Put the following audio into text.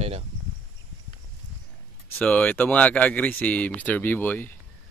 Ayun na. So ito mga ka-agri, si Mr. B-Boy.